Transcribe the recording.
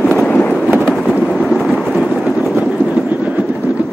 (no speech)